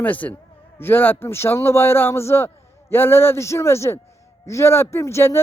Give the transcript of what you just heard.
Yüce Rabbim şanlı bayrağımızı yerlere düşürmesin. Yüce Rabbim cennet.